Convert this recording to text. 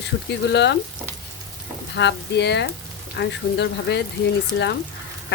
শুটকিগুলো ভাপ দিয়ে আমি সুন্দরভাবে ধুয়ে নিয়েছিলাম।